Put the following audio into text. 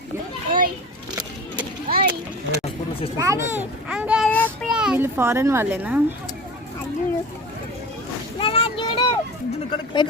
వీళ్ళు ఫారెన్ వాళ్ళేనా?